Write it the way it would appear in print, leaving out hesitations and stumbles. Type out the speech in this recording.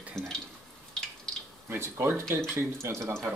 Hinein. Wenn sie goldgelb sind, werden sie dann